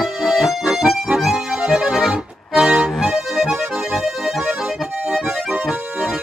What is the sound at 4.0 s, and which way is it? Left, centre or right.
Accordion, centre.